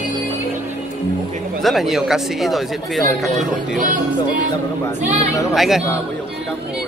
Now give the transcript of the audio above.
Rất là nhiều ca sĩ rồi diễn viên rồi các thứ nổi tiếng. Anh ơi.